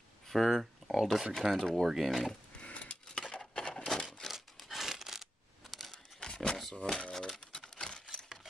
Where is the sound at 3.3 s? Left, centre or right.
Left.